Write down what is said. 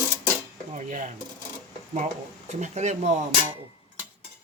หม้อย่าง หม้ออบใช่ไหมเขาเรียกหม้ออบ